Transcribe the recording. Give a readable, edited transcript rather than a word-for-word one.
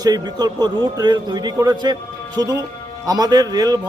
সেই বিকল্প root rail তৈরি করেছে। শুধু আমাদের রেল।